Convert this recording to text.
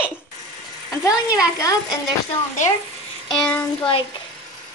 I'm filling it back up, and they're still in there. And like,